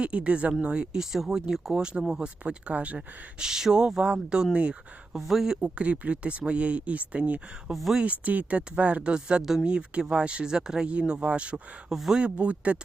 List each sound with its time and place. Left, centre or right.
0.0 s speech: right
3.4 s speech: centre
5.1 s speech: centre
5.5 s speech: right
7.7 s speech: centre
8.0 s speech: right; by 9.6 s centre
9.6 s speech: right
11.9 s speech: centre
12.2 s speech: right